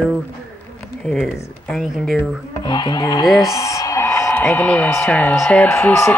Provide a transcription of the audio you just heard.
His, and you can do this, and you can even turn his head 360.